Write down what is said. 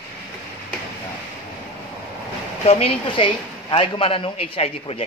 So, meaning to say, ay gumana nung HID projector.